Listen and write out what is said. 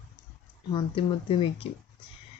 പൊത്തി പൊത്തി നിൽക്കും.